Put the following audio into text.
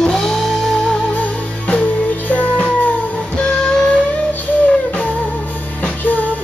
我遇见了的翅膀。